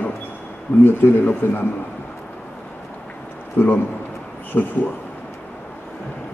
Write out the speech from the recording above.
Manuia tele lau faigamalaga. Tuiloma, soifua.